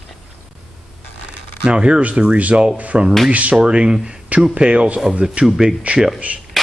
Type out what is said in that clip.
Now here's the result from resorting 2 pails of the 2 big chips.